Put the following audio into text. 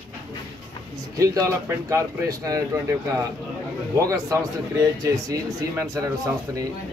Skill development corporation అనేటువంటి ఒక bogus సంస్థను క్రియేట్ చేసి సీమెన్స్ అనే సంస్థని.